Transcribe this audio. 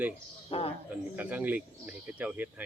เลย ค่ะ ตอนนี้กำลังเร่งให้เขาเจ้าเฮ็ดให้